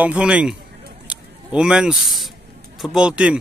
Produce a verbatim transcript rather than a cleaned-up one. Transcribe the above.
Phungning Women's Football Team.